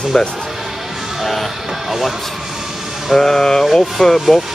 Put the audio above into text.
Best? What? Of both.